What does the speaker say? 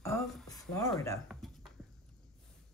Of Florida.